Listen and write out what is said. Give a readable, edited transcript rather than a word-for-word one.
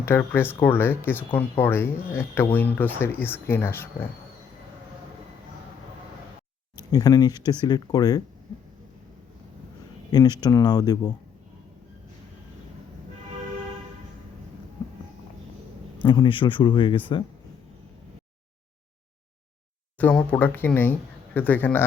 Enter press করলে কিছুক্ষণ পরেই একটা উইন্ডোজের স্ক্রিন আসবে। এখানে নেক্সটে সিলেক্ট করে ইনস্টল নাও দেব। এখন ইনস্টল শুরু হয়ে গেছে। তো আমার প্রোডাক্ট কি নেই, সেহেতু এখানে।